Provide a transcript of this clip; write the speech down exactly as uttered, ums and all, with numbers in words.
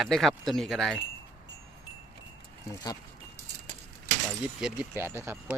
ได้ครับตัวนี้ก็ได้ นี่ครับ ร้อยยี่สิบเจ็ดยี่สิบแปดนะครับ.